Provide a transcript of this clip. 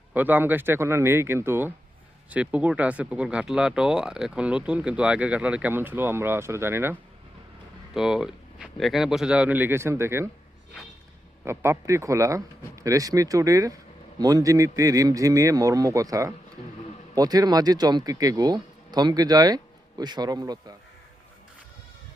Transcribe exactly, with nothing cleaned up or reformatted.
হয়তো আম গাছটা এখন আর নেই, কিন্তু সেই পুকুরটা আছে, পুকুর ঘাটলাটাও এখন নতুন, কিন্তু আগের ঘাটলাটা কেমন ছিল আমরা আসলে জানি না। তো এখানে বসে যা উনি লিখেছেন দেখেন, পাপড়ি খোলা রেশমি চুড়ির মঞ্জিনীতে রিমঝিমিয়ে মর্ম কথা, পথের মাঝে চমকে কে গো থমকে যায় ওই সরমলতা।